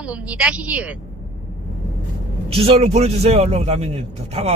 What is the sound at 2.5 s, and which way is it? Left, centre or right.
A man's voice, right.